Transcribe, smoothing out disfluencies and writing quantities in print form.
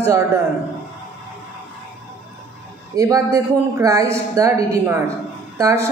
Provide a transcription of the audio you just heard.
Jordan. এবার দেখুন Christ the redeemer. তার।